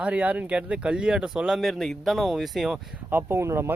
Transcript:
யாருன்னு கேட்டது கல்யாட்டம் சொல்லாமே இருந்த இதுதானே உன் விஷயம். அப்போ உன்னோட